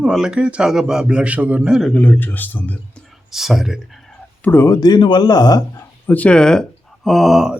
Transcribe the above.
వాళ్ళకి చాలా బ్లడ్ షుగర్ని రెగ్యులేట్ చేస్తుంది. సరే, ఇప్పుడు దీనివల్ల వచ్చే